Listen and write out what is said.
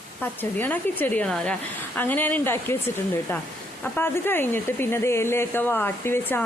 പച്ചടിയാണോ കിച്ചടിയാണോ അങ്ങനെ ഞാൻ ഉണ്ടാക്കി വെച്ചിട്ടുണ്ട് കേട്ടോ. അപ്പം അത് കഴിഞ്ഞിട്ട് പിന്നെ അത് ഇലയൊക്കെ വാട്ടി വെച്ച്.